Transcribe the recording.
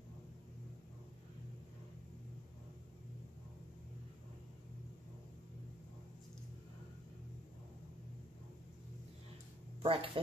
Breakfast.